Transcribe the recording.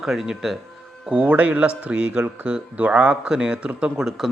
കഴിഞ്ഞിട്ട് കൂടെയുള്ള സ്ത്രീകൾക്ക് ദുആക്ക് നേതൃത്വം കൊടുക്കുന്ന.